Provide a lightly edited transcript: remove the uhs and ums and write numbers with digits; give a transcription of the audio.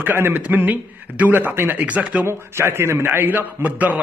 أنا متمني الدولة تعطينا exactement شحال كاينه من عائلة متضرره.